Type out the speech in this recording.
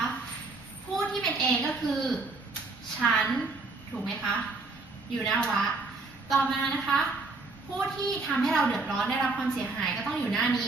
ผู้ที่เป็น A ก็คือ ฉัน ถูกไหมคะ อยู่หน้าวะ ต่อมานะคะ ผู้ที่ทำให้เราเดือดร้อนได้รับความเสียหายก็ต้องอยู่หน้านี้